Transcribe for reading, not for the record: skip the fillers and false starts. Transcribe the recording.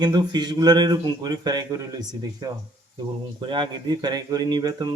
কিন্তু ফিশগুলোর এরকম করে ফ্রাই করে লইছি, দেখো এরকম করে আগে দিয়ে ফ্রাই করে নিবে তোমরা।